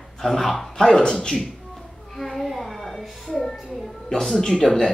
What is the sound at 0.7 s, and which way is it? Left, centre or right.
Speech, centre.